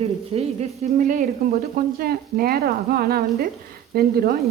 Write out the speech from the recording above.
இது சிம்மிலே இருக்கும்போது கொஞ்சம் நேரம் ஆகும், ஆனால் வந்து வெந்துடும்.